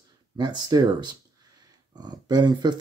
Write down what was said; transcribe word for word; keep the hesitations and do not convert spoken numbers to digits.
Matt Stairs. Uh, batting fifth.